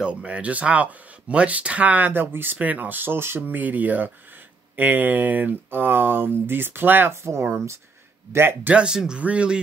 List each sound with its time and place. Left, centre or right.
0.0 s speech: centre
8.3 s speech: right
8.6 s speech: centre